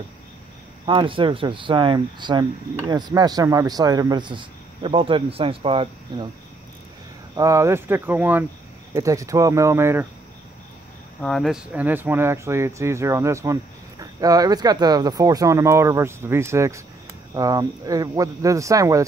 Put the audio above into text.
Honda Civics are the same. You know, Smash Center might be slightly different, but it's just, they're bolted in the same spot, you know. This particular one, it takes a 12 millimeter. And this one actually, it's easier on this one. If it's got the four-cylinder motor versus the V6, they're the same way.